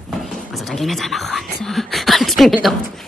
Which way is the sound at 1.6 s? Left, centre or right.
Centre.